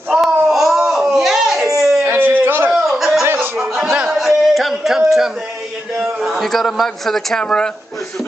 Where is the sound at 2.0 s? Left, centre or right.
Right.